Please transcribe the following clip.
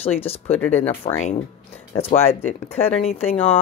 Just put it in a frame. That's why I didn't cut anything off.